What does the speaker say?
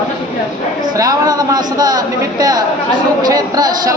ಶ್ರಾವಣದ ಮಾಸದ ನಿಮಿತ್ತ ಸುಕ್ಷೇತ್ರ.